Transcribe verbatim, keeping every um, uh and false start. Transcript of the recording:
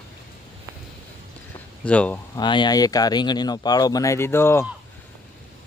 જો અહીંયા એક આ રીંગણીનો પાળો બનાવી દીધો.